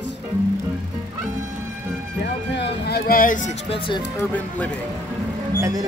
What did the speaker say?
Downtown, high-rise, expensive urban living. And then